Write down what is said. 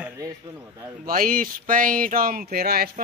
Race पर बता दो। भाई इस पे ईंट हम फेरा इस पे।